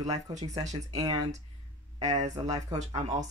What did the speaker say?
Life coaching sessions, and as a life coach, I'm also